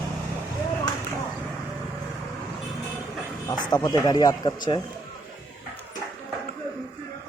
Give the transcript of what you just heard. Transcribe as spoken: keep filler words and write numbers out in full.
রাস্তা পথে গাড়ি আটকাচ্ছে।